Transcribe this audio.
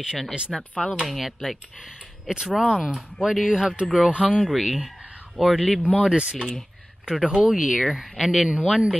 Is not following it. Like, it's wrong. Why do you have to grow hungry or live modestly through the whole year, and then one day